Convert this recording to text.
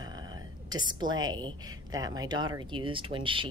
display that my daughter used when she